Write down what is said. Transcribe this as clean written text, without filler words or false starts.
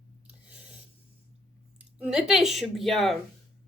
Не те, щоб я.